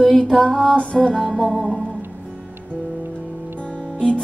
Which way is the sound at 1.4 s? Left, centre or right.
Centre.